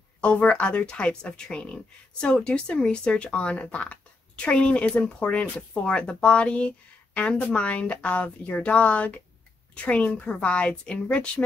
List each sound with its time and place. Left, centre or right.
0.2 s speech: centre